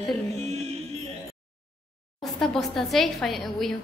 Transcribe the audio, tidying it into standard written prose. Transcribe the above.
बस्दा बस्दा चाहिँ उयो।